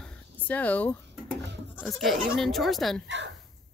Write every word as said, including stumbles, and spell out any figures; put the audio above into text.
So let's get evening chores done.